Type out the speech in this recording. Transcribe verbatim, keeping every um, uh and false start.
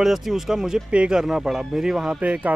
ज़बरदस्ती उसका मुझे पे करना पड़ा। मेरी वहाँ पे।